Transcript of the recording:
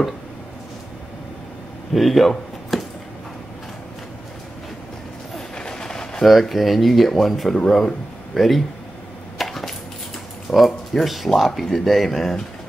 Here you go. Okay, and you get one for the road. Ready? Oh, you're sloppy today, man.